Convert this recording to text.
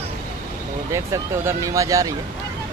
तो देख सकते हो उधर नीमा जा रही है।